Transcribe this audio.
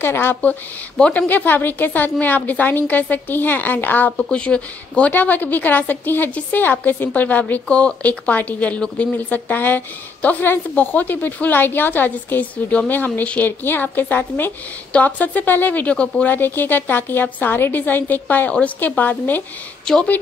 कर आप बॉटम के फैब्रिक के साथ में आप डिजाइनिंग कर सकती हैं एंड आप कुछ गोटा वर्क भी करा सकती हैं, जिससे आपके सिंपल फैब्रिक को एक party wear look भी मिल सकता है। तो फ्रेंड्स, बहुत ही ब्यूटीफुल आइडियाज आज इसके इस वीडियो में हमने शेयर किए हैं आपके साथ में। तो आप सबसे पहले वीडियो को पूरा देखिएगा ताकि आप सारे डिज़ाइन देख पाए और उसके बाद में जो भी।